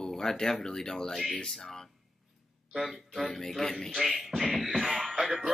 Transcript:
I definitely don't like this song. Get me, get me.